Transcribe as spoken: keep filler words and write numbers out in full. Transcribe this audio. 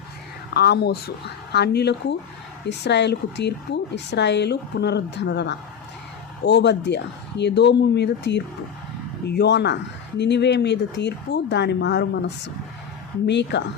ఆమోసు అన్యులకు ఇశ్రాయేలుకు తీర్పు, ఇశ్రాయేలు పునరుద్ధరణ. ఓబద్యా ఎదోము మీద తీర్పు. యోనా నినివే మీద తీర్పు, దాని మారు మనస్సు. మీకా.